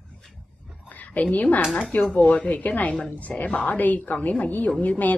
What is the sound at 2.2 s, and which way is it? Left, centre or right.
A woman's voice, left.